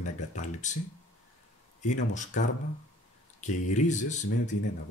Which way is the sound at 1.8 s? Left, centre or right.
Centre.